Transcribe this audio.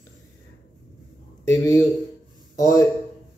If you